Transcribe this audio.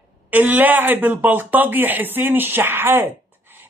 اللاعب البلطجي حسين الشحات.